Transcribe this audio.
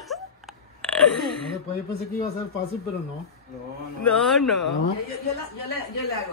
No, después yo pensé que iba a ser fácil, pero no. No, no. No, no. No. Yo le hago.